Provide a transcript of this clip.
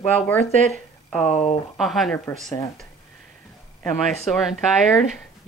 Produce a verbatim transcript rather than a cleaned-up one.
Well worth it? Oh, a hundred percent. Am I sore and tired?